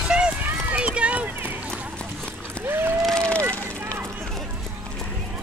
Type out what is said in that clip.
There you go.